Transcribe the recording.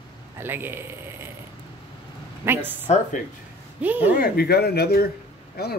I like it. Nice. That's perfect. Yay. All right, we got another Allen.